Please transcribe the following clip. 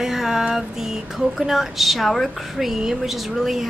I have the coconut shower cream, which is really